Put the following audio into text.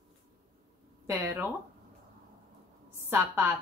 Perro, zapato.